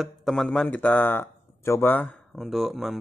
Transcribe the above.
Teman-teman, kita coba untuk